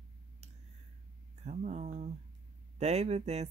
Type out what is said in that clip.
Come on. David then